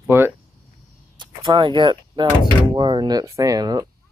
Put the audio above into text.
But I finally got down to wiring that fan up.